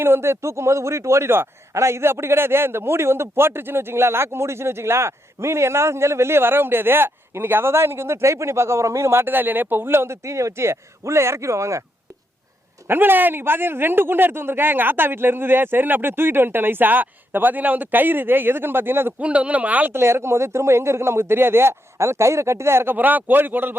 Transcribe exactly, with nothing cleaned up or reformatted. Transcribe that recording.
மீன் வந்து தூக்கும் போது உருவிட்டு ஓடிடும். ஆனா இது அப்படி கிடையாது. இந்த மூடி வந்து போட்டுச்சுன்னு வச்சுங்களா, லாக்கு மூடிச்சுன்னு வச்சுங்களா, மீன் என்ன செஞ்சாலும் வெளியே வரவே முடியாது. இன்னைக்கு அதை தான் இன்னைக்கு வந்து ட்ரை பண்ணி பார்க்க போறோம். மீன் மாட்டுதா இல்லையா. இப்போ உள்ள வந்து தீனியை வச்சு உள்ள இறக்கிடுவோம். வாங்க நண்பர்களே, இன்னைக்கு பார்த்தீங்கன்னா ரெண்டு குண்டை எடுத்து வந்திருக்கேன். எங்கள் ஆத்தா வீட்டில் இருந்தது, சரின்னு அப்படியே தூக்கிட்டு வந்துட்டேன் நைஸா. இதை பார்த்தீங்கன்னா வந்து கயிறு இது எதுக்குன்னு பார்த்தீங்கன்னா அந்த கூண்டை வந்து நம்ம ஆழத்தில் இறக்கும் போது திரும்ப எங்கே இருக்குன்னு நமக்கு தெரியாது. அதனால கயிறை கட்டி தான் இறக்க போகிறோம். கோழி குடல்.